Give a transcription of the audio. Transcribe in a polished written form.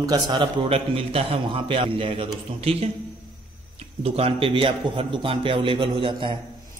का सारा प्रोडक्ट मिलता है, वहाँ पे मिल जाएगा दोस्तों, ठीक है। दुकान पे भी आपको हर दुकान पे अवेलेबल हो जाता है।